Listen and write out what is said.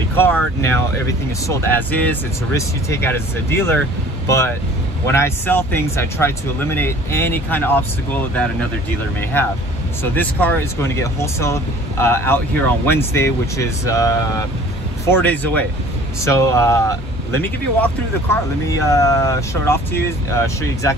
Car. Now everything is sold as is. It's a risk you take out as a dealer, but when I sell things, I try to eliminate any kind of obstacle that another dealer may have. So this car is going to get wholesaled out here on Wednesday, which is 4 days away. So let me give you a walk through the car. Let me show it off to you, show you exactly.